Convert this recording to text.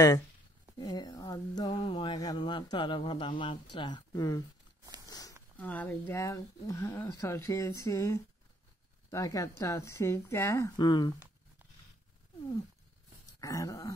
অর্ধ ময়কার মাত্রা ফলা মাত্রা। আর এটা শশিয়েছি তাকে সিকা। আর।